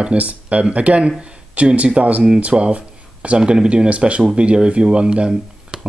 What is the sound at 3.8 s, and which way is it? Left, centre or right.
Speech, right.